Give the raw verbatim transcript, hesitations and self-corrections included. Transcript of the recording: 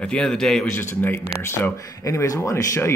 At the end of the day, it was just a nightmare. So anyways, I want to show you.